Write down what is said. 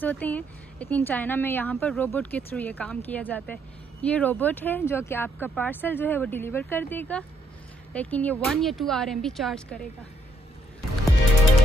होते हैं, लेकिन चाइना में यहाँ पर रोबोट के थ्रू ये काम किया जाता है। ये रोबोट है जो कि आपका पार्सल जो है वो डिलीवर कर देगा, लेकिन ये 1 या 2 RMB charge करेगा।